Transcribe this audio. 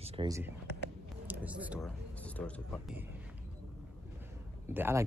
It's crazy. This is the store. This is the store so far. I like.